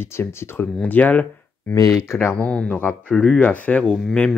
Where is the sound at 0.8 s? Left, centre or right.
Left.